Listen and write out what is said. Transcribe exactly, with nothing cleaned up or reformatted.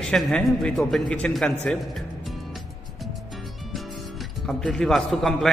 है with open kitchen concept, completely vastu compliant.